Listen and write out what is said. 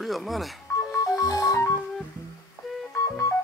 Real money.